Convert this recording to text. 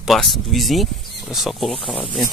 Pasto do vizinho, é só colocar lá dentro.